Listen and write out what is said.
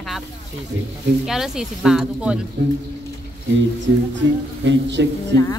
ครับ แก้วละ40 บาททุกคน น้